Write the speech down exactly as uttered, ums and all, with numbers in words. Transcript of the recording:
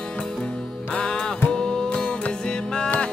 My home is in my